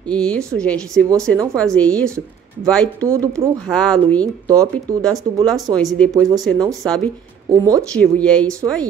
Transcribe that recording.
E isso, gente, se você não fazer isso, vai tudo pro ralo e entope tudo as tubulações e depois você não sabe o motivo. E é isso aí.